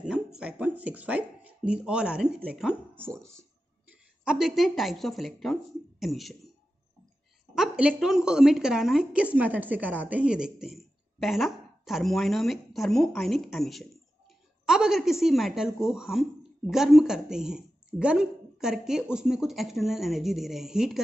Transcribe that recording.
Platinum 5.65, these all are in electron volts. अब देखते हैं types of electron emission. अब इलेक्ट्रॉन को एमिट कराना है, किस मेथड से कराते हैं ये देखते हैं। पहला थर्मोआयनिक एमिशन। अब अगर किसी मेटल को हम गर्म करते हैं, गर्म करके उसमें कुछ एक्सटर्नल एनर्जी दे रहे हैं, हीट।